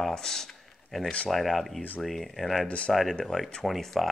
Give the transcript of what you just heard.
And they slide out easily. And I decided that like 25.